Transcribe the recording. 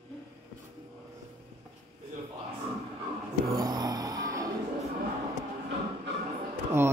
Is it a fox? Wow. Oh.